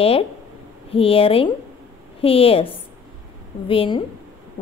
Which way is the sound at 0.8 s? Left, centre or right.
Centre.